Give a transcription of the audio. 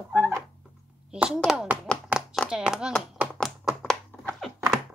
되게 신기하거든요. 진짜 야광이에요.